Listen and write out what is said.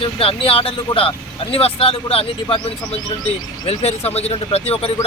అన్ని ఆర్డర్లు కూడా, అన్ని వస్త్రాలు కూడా, అన్ని డిపార్ట్మెంట్కి సంబంధించినటువంటి వెల్ఫేర్కి సంబంధించినటువంటి ప్రతి ఒక్కటి కూడా.